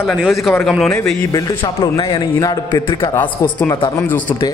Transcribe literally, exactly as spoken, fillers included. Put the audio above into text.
నియోజకవర్గంలోనే వెయ్యి బెల్ట్ షాపులు ఉన్నాయని ఈనాడు పత్రిక రాసుకొస్తున్న తరుణం చూస్తుంటే.